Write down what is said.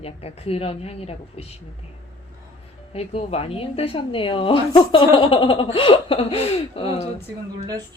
약간 그런 향이라고 보시면 돼요. 아이고, 많이 힘드셨네요. 아, 진짜. 저 지금 놀랐어요.